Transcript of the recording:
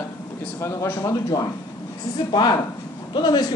Porque você faz um negócio chamado join. Você separa. Toda vez que